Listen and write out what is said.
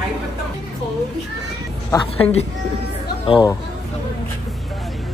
아, 펭귄. 어.